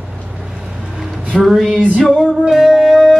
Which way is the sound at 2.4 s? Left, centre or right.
Centre.